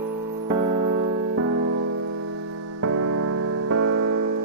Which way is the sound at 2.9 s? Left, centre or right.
Right.